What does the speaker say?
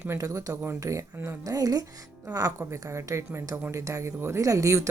ಟ್ರೀಟ್ಮೆಂಟ್ವರೆಗೂ ತೊಗೊಂಡ್ರಿ ಅನ್ನೋದನ್ನ ಇಲ್ಲಿ ಹಾಕ್ಕೋಬೇಕಾಗತ್ತೆ. ಟ್ರೀಟ್ಮೆಂಟ್ ತೊಗೊಂಡಿದ್ದಾಗಿರ್ಬೋದು, ಇಲ್ಲ ಲೀವ್.